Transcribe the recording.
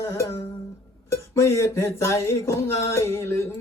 ไม่เฮ็ดให้ใจของอ้ายลืม